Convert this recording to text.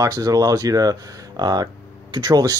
Is it allows you to control the